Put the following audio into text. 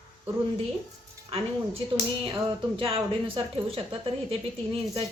रुंदी आणि उंची तुम्ही तुमच्या आवडीनुसार ठेवू शकता. तर इथे मी 3 इंचाची.